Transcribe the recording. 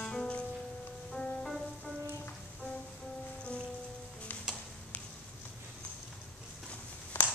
(no speech)